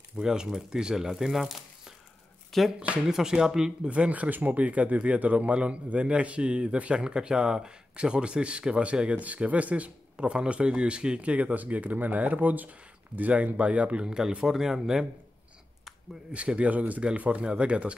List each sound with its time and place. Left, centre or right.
0.1 s speech: centre
2.5 s speech: centre
3.1 s speech: centre
3.9 s a man's voice: right
9.1 s speech: right
10.1 s a man's voice: right
14.0 s a man's voice: centre
16.3 s speech: right